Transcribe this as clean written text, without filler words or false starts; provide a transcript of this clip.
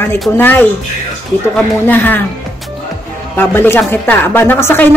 Nanay ko, Nay, dito ka muna ha. Babalikan kita. Aba, nakasakay na.